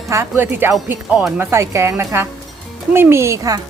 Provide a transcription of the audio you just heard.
คะ เพื่อที่จะเอาพริกอ่อนมาใส่แกงนะคะ ไม่มีค่ะ